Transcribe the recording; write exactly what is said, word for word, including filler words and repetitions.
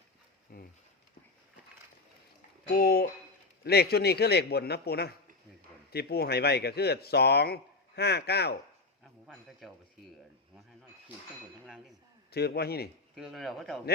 อืมปูเลขชุดนี้คือเลขบนนะปูนะ นี่คน ที่ปูให้ไว้ก็คือสองห้าเก้า อ้าวหมู่บ้านก็เจ้าไปซื้อหัวห้าน้อยซื้อทั้งบนทั้งล่างนี่ ถือว่าที่นี่ ซื้อแล้วก็เจ้า